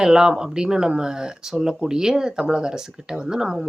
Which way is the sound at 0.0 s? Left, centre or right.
Centre.